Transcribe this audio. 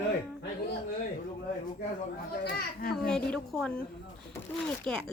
ให้คุณลุงเลย ลุงเลยลุงแก้วสอง ทำไงดีทุกคน นี่แกะ